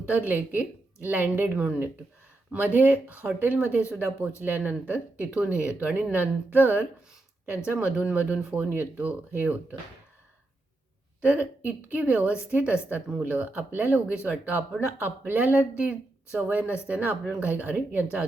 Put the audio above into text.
उतरले की लँडेड म्हणून येतो. मध्ये हॉटेलमध्ये सुद्धा पोचल्यानंतर तिथून हे येतो आणि नंतर त्यांचा मधून मधून फोन येतो, हे होतं. तर इतकी व्यवस्थित असतात मुलं. आपल्याला उगीच वाटतं, आपल्याला ती सवय नसते ना, आपण घाई, अरे यांचा.